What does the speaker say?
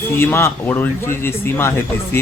सीमा, वडवलीची जी सीमा आहे ती.